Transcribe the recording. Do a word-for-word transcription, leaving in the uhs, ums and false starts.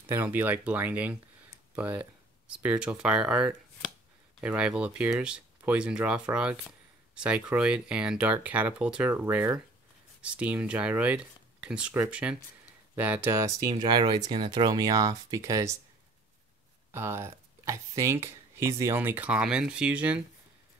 Then it'll be like blinding. But Spiritual Fire Art, A Rival Appears, Poison Draw Frog, Cycroid, and Dark Catapulter, rare, Steam Gyroid, Conscription. That uh, Steam Gyroid's gonna throw me off because uh, I think he's the only common fusion.